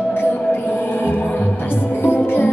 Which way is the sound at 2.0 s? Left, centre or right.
Left.